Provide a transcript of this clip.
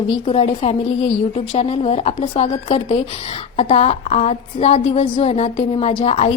We Kurade family या YouTube चॅनलवर आपलं स्वागत करते. आता आजचा दिवस जो आहे ना, ते मी माझ्या आई.